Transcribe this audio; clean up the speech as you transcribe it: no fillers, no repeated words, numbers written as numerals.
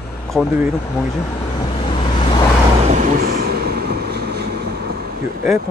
가운데 왜 이런 구멍이지? 오씨. 이거.